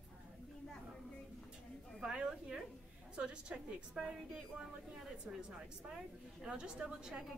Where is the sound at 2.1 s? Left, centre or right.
Centre.